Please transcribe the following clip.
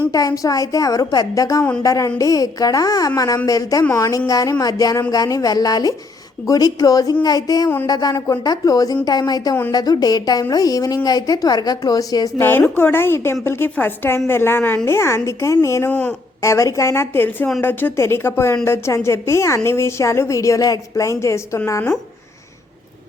టైమ్స్లో అయితే ఎవరు పెద్దగా ఉండరండి ఇక్కడ. మనం వెళ్తే మార్నింగ్ కానీ మధ్యాహ్నం కానీ వెళ్ళాలి. గుడి క్లోజింగ్ అయితే ఉండదు అనుకుంటా, క్లోజింగ్ టైం అయితే ఉండదు డే టైంలో. ఈవినింగ్ అయితే త్వరగా క్లోజ్ చేస్తారు. నేను కూడా ఈ టెంపుల్కి ఫస్ట్ టైం వెళ్ళానండి. అందుకే నేను ఎవరికైనా తెలిసి ఉండొచ్చు, తెలియకపోయి ఉండొచ్చు అని చెప్పి అన్ని విషయాలు వీడియోలో ఎక్స్ప్లెయిన్ చేస్తున్నాను.